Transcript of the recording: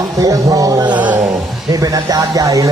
โอ้โห นี่เป็นอาจารย์ใหญ่เลย